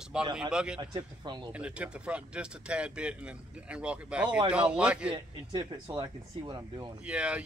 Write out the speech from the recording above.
The bottom of your bucket. I tip the front a little bit. And to tip the front just a tad bit and then rock it back. Otherwise, I'll lift it and tip it so that I can see what I'm doing. Yeah.